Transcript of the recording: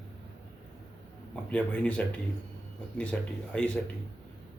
आपल्या बहिणीसाठी, पत्नीसाठी, आईसाठी.